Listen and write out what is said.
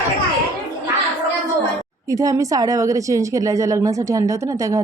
इथे आम्ही साड्या वगैरे चेंज केल्या, ज्या लग्नासाठी आणल्या होत्या ना त्या.